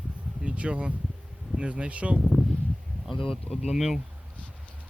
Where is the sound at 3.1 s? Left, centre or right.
Centre.